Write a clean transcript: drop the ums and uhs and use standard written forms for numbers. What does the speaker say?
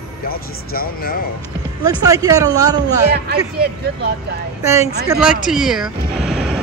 Y'all just don't know. Looks like you had a lot of luck. Yeah, I did. Good luck, guys. Thanks. Good luck to you.